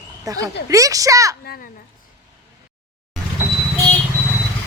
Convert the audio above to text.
দেখা রিক্সা। না না না।